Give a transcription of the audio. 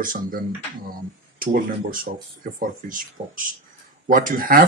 And then 12 numbers of FRFish box. What you have